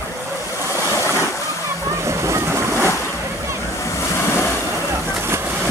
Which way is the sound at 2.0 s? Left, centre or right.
Right.